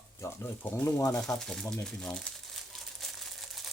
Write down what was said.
เหยาะด้วยผงนัวนะครับ ผมพ่อแม่พี่น้อง